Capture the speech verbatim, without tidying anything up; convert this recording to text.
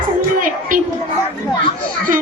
పెట్టి.